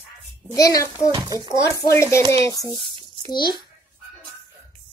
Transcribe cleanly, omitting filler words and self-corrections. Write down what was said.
Then आपको एक और फोल्ड देना है ऐसे कि।